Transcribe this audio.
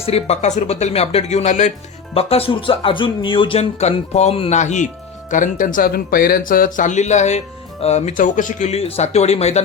श्री बकासूरबद्दल मी update घेऊन आलोय. बकासूरचं अजून नियोजन कन्फर्म नाही, कारण त्यांचं अजून पैऱ्यांचं चाललेलं आहे. मी चौकशी केली सातेवाडी मैदान.